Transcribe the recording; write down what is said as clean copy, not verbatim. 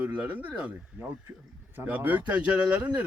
Köylülerindir yani. Ya, sen Ya büyük tencerelerin nerede?